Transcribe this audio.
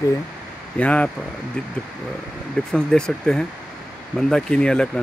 यहाँ आप डिफरेंस देख सकते हैं, मंदाकिनी अलकनंदा।